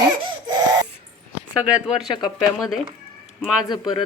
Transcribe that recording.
सगळ्यात वरच्या कप्प्यामध्ये माझं परत.